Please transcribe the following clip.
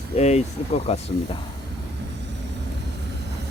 있을 것 같습니다.